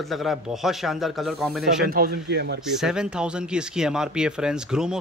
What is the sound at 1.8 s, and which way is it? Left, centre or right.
Speech, right.